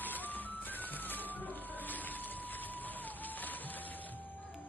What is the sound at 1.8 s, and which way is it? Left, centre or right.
Vehicle, left.